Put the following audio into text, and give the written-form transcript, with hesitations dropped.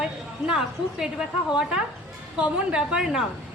না, খুব পেট ব্যথা হওয়াটা কমন ব্যাপার না।